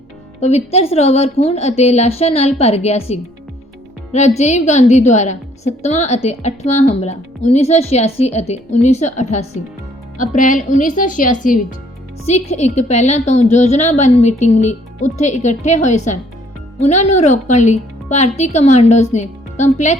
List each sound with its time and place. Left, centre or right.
0.3 s a woman's voice: centre